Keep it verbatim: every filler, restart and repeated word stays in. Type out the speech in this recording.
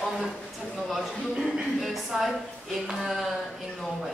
On the technological uh, side in, uh, in Norway.